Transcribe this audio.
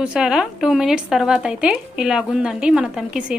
చూసారా, 2 మినిట్స్ తర్వాత అయితే ఇలాగుందండి మన తమ్కి.